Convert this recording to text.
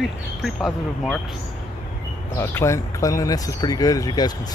Pretty positive marks. Cleanliness is pretty good, as you guys can